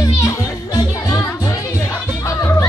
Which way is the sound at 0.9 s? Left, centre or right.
Left.